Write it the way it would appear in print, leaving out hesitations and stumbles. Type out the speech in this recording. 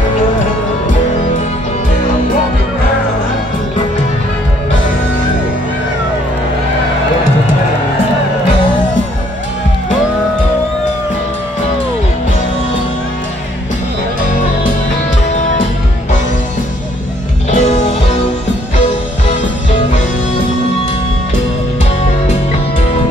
I'm walking around.